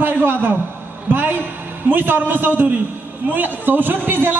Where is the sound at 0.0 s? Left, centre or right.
Right.